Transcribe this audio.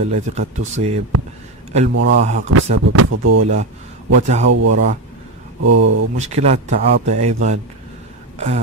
التي قد تصيب المراهق بسبب فضوله وتهوره ومشكلات تعاطي أيضا.